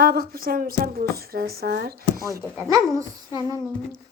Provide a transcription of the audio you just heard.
Aa, bax bu sən bunu süfrə sar. Oy dedə. Mən bunu süfrəndən neyim?